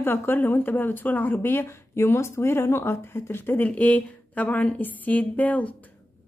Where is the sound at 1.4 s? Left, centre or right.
Left.